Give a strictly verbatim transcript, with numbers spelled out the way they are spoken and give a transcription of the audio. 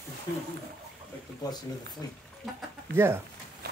Like the blessing of the fleet. Yeah.